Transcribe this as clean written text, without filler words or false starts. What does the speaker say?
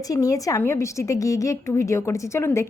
নিয়েছে, আমিও বৃষ্টিতে গিয়ে গিয়ে একটু ভিডিও করেছি। চলুন দেখ।